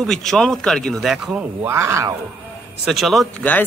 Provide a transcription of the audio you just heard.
খুবই চমৎকার কিন্তু দেখো, ওয়াও। সো চলো গাইস।